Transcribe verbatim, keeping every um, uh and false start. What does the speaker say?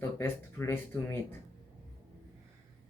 The best place to meet.